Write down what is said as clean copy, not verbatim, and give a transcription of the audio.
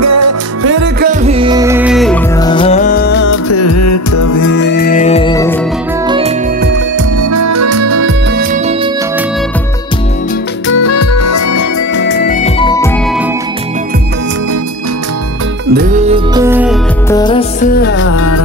फिर कभी, फिर कभी। दिल पे तरस आ।